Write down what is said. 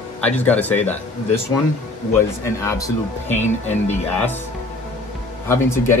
I just gotta say that this one was an absolute pain in the ass. Having to get